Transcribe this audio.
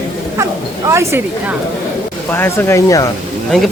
ആ ശരി. ആ. പായസം കഴിഞ്ഞാ എനിക്ക്.